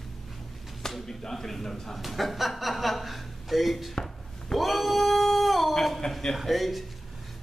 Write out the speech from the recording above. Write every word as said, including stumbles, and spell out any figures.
You'll be dunking in no time. Eight. Ooh! Yeah. Eight.